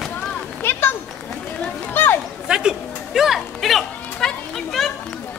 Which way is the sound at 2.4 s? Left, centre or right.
Centre.